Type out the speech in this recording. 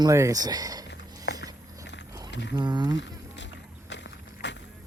লেগে গেছে। হুম।